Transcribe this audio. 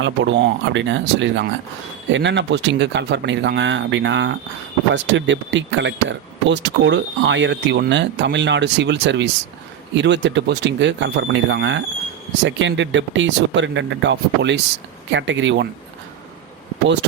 போடுவோம் அப்படின்னு சொல்லியிருக்காங்க. என்னென்ன posting call for பண்ணியிருக்காங்க அப்படின்னா, first Deputy Collector, post code 1001, Tamil Nadu Civil Service, 28 போஸ்டிங்க்கு call for பண்ணியிருக்காங்க. Second Deputy Superintendent of Police, category 1, post.